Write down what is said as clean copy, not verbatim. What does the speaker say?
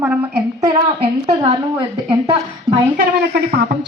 మనం ఎంత దారుణం, ఎంత భయంకరమైనటువంటి పాపం.